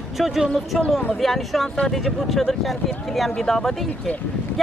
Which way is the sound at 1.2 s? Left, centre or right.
Centre.